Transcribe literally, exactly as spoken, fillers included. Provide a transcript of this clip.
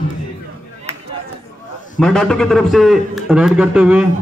मरडाटो की तरफ से रेड करते हुए।